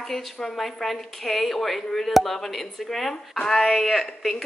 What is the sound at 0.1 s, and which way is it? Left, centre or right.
A woman's voice, centre.